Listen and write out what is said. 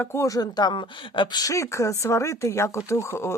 Кожен там пшик сварити, як оту.